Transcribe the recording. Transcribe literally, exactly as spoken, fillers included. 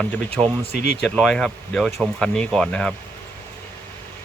จะไปชมซีรีส์เจ็ดร้อย ครับ เดี๋ยวชมคันนี้ก่อนนะครับ